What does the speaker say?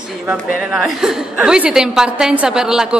Sì, va bene, dai. Voi siete in partenza per la